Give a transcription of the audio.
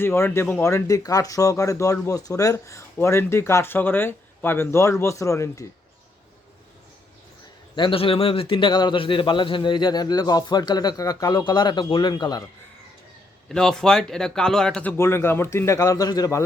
Warranty এবং warranty card সহকারে 10 বছরের ওয়ারেন্টি কার্ড সহকারে পাবেন, 10 বছর ওয়ারেন্টি। দেখেন দর্শক, এর মধ্যে তিনটা কালার দর্শক, এটা বাংলাদেশের এই যে অফ হোয়াইট কালার, একটা কালো কালার, একটা গোল্ডেন কালার। এটা অফ হোয়াইট, এটা কালো, আর একটা হচ্ছে গোল্ডেন কালার। মোট তিনটা কালার দর্শক, যেটা ভালো।